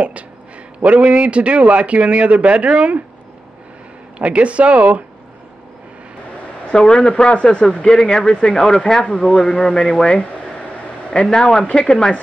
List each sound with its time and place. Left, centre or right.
0.8 s a man's voice: right
4.2 s a man's voice: right
6.7 s a man's voice: centre
11.3 s a man's voice: centre